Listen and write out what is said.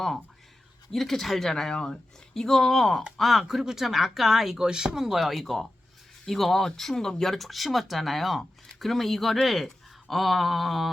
이렇게 잘 자라요. 이거 아 그리고 참 아까 이거 심은 거요. 이거 심은 거 여러 쪽 심었잖아요. 그러면 이거를.